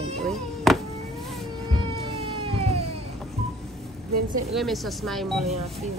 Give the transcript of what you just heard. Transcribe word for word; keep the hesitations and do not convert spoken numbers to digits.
Wi. Renmen sòs mayi moulen anpil.